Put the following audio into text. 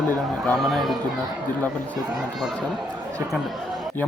రామనాయుడు జిల్లా పరిషత్ ఉన్నత పాఠశాల, సెకండ్.